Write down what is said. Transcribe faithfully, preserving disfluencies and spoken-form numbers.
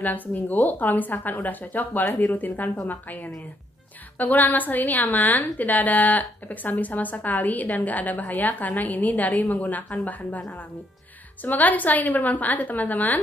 Dalam seminggu. Kalau misalkan udah cocok, boleh dirutinkan pemakaiannya. Penggunaan masker ini aman, tidak ada efek samping sama sekali dan gak ada bahaya karena ini dari menggunakan bahan-bahan alami. Semoga tips kali ini bermanfaat ya teman-teman.